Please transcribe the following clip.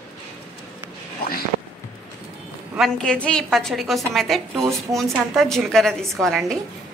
1 kg పచ్చడి కోసం అయితే 2 స్పూన్స్ అంతా జీలకర్ర తీసుకోవాలండి.